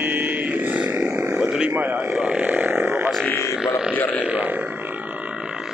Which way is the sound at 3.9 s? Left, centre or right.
Left.